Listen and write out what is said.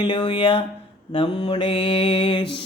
നമ്മുടെ.